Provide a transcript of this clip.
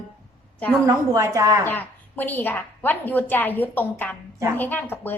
จ้า หนุ่มหนองบัวจ้า จ้ามื้อนี้ก็วันหยุดจ้าหยุดตรงกัน จ้ะ หม้องเฮ็ดงานก็เปิด